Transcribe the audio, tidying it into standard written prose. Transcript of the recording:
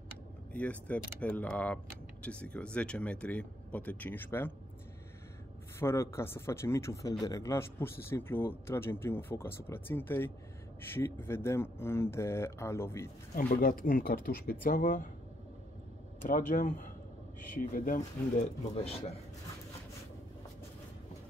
Este pe la, ce zic eu, 10 metri, poate 15. Fără ca să facem niciun fel de reglaj, pur și simplu tragem primul foc asupra țintei și vedem unde a lovit. Am băgat un cartuș pe țeavă, tragem și vedem unde lovește.